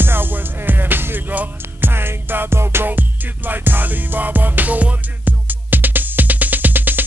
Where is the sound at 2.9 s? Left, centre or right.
Right.